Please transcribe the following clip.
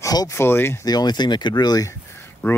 Hopefully, the only thing that could really ruin